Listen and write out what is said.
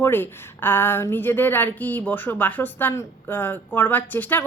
নিজেদের আর কি বাসস্থান করবার চেষ্টা।